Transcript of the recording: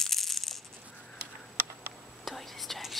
Toy distraction.